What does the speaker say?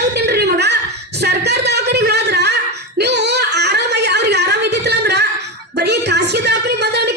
ಹೇಳ್ತೀನಿ ನಿಮಗ, ಸರ್ಕಾರ ದವಾಖಾನಿಗೆ ಹೋದ್ರ ನೀವು ಆರಾಮಾಗಿ, ಅವ್ರಿಗೆ ಆರಾಮ ಇದ್ದಿತ್ತಲ್ಲ ಅಂದ್ರ ಬರೀ ಖಾಸಗಿ ದವಾಖಾನಿಗೆ ಬಂದ್ರ.